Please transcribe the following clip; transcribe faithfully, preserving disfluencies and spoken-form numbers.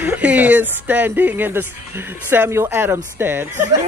He is standing in the Samuel Adams stance.